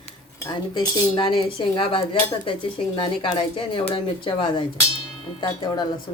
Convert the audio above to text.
आणि ते शेंगदाणे, शेंगा भाजल्या तर त्याचे शेंगदाणे काढायचे आणि एवढ्या मिरच्या भाजायच्या आणि त्यात तेवढा लसूण.